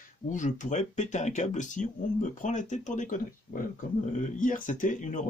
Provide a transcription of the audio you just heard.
Où je pourrais péter un câble si on me prend la tête pour des conneries. Voilà, comme hier c'était une